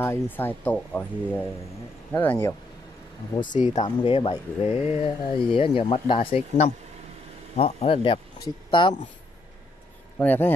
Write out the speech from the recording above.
Insight tổ thì rất là nhiều. Voxy 8 ghế, 7 ghế gì rất nhiều, Mazda CX-5. Đó, rất là đẹp, CX-8. Con đẹp thế nhỉ?